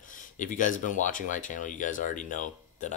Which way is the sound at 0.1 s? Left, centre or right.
Centre.